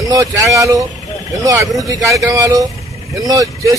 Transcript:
ఎన్నో త్యాగాలు, ఎన్నో అభివృద్ధి కార్యక్రమాలు ఎన్నో చేసి.